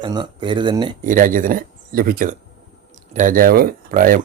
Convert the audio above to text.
എന്ന പേര് തന്നെ ഈ രാജ്യത്തിന് ലഭിച്ചത്. രാജാവ് പ്രായം.